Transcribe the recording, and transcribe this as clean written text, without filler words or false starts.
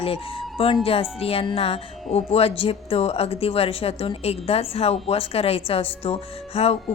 पण ज्या स्त्रियांना उपवास झेपतो, अगदी वर्षातून एकदाच हा उपवास करायचा असतो. हा.